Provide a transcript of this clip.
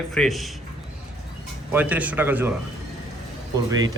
Fresh, 3500 টাকা জোড়া পড়বে এইটা।